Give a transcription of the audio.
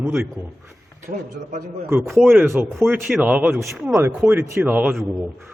묻어 있고. 저건 어쩌다 빠진 거야? 그 코일에서 코일 티 나와가지고 10분 만에 코일이 티 나와가지고.